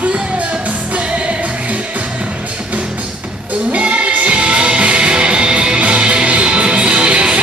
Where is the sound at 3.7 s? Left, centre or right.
Right.